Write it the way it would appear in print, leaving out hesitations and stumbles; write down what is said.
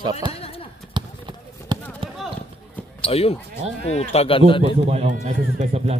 Isa pa. Ayun. Puta, ganda din. Good for by Ong. Nice assist by Sablan.